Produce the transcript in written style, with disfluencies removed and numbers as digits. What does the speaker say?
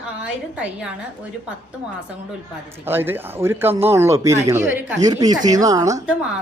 1000 തൈയാണ് ഒരു 10 മാസം കൊണ്ട് ഉൽപ്പാദിപ്പിക്കുന്നത്. അതായത് ഒരു കന്നാണല്ലോ ഇപ്പോൾ ഇരിക്കുന്നത്. ഈ ഒരു പീസിൽ നിന്നാണ് 10.